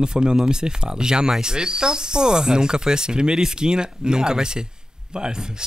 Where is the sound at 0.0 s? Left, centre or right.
Right.